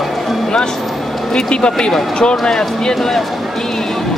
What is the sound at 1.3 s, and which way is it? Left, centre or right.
Speech, left.